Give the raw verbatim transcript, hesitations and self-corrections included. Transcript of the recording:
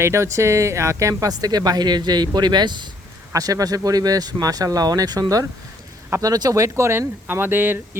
এটা হচ্ছে ক্যাম্পাস থেকে বাইরের যেই পরিবেশ, আশেপাশের পরিবেশ মাশাআল্লাহ অনেক সুন্দর। আপনারা হচ্ছে ওয়েট করেন আমাদের।